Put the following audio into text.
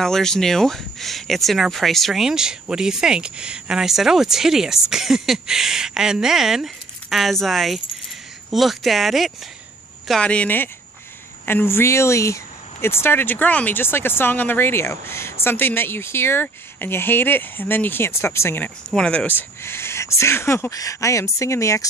new. It's in our price range. What do you think? And I said, oh, it's hideous. And then as I looked at it, got in it, and really it started to grow on me, just like a song on the radio. Something that you hear and you hate it, and then you can't stop singing it. One of those. So I am singing the